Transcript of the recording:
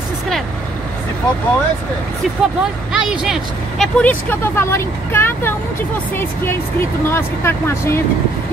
Se inscreve. Se for bom, eu inscrevo. Se for bom. Aí, gente, é por isso que eu dou valor em cada um de vocês que é inscrito nosso, que tá com a gente.